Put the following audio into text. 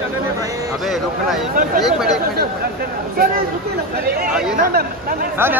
अबे रुकना, एक मिनट, एक मिनट, एक मिनट। हाँ, ये ना। मैम।